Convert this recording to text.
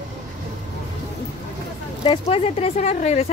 Después de 3 horas regresamos.